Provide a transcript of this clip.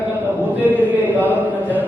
ಬಹುತೇಕರಿಗೆ ಈ ತಾಲೂಕಿನ.